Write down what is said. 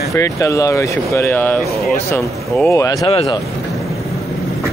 Fit, अल्लाह का शुक्र यार, औसम। ओ ऐसा वैसा।